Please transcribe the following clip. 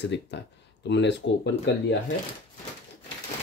दिखता है। तो मैंने इसको ओपन कर लिया है।